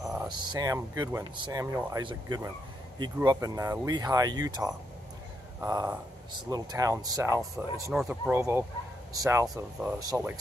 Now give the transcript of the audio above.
Sam Goodwin, Samuel Isaac Goodwin. He grew up in Lehi, Utah. It's a little town south, it's north of Provo, south of Salt Lake.